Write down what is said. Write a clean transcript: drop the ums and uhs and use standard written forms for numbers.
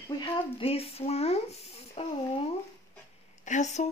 We have these ones. Oh, they're so